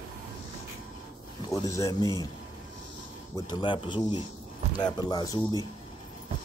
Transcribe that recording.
What does that mean? With the lapis lazuli?